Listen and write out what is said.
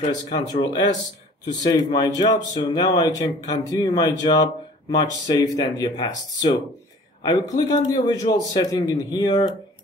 Press Ctrl S to save my job. So now I can continue my job much safe than the past. So I will click on the visual setting in here.